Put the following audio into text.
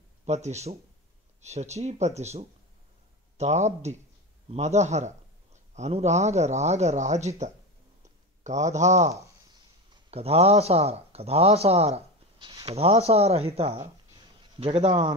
పతిషు శచీపతిషు తాబ్ది మదహర Anurag Raga రాజిత కాధా Kathasara Kathasara కథాసారహిత జగదాన.